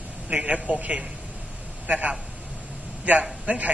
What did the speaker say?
หรือ FOK นะครับ อย่างเงื่อนไข